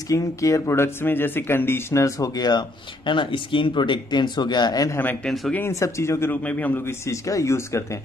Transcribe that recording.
Skin care products में जैसे conditioners हो गया, है ना, स्किन प्रोटेक्टेंट्स हो गया एंड ह्यूमेक्टेंट्स हो गया, इन सब चीजों के रूप में भी हम लोग इस चीज का यूज करते हैं।